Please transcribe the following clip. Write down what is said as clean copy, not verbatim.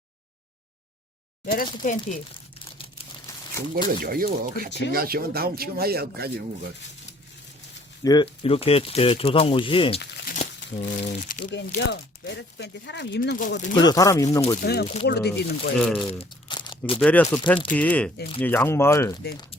메르스 팬티. 좋은 걸로 줘요. 같은 가시면 다 훔치마야 까지는 거. 예, 이렇게 예, 조상옷이 요게 이제 메르스 팬티 사람 입는 거거든요. 그죠, 사람 입는 거지. 네, 그걸로 드리는 거예요. 예. 이게 메리야스 팬티, 네. 이 양말, 네.